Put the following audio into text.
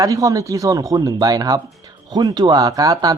การ์ดที่คว่ำใน G Zone ของคุณหนึ่งใบนะครับ คุณจั่วการ์ดตาม